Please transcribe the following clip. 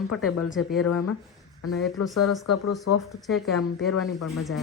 Comfortable છે પહેરવામાં અને એટલું સરસ કપડું સોફ્ટ છે કે આમ પહેરવાની પણ મજા આવે.